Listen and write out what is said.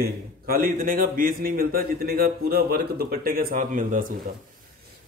खाली इतने का बेस नहीं मिलता जितने का पूरा वर्क दुपट्टे के साथ मिलता सूट।